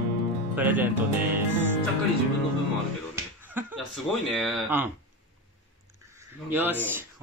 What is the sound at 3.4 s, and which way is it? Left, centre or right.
Speech, centre.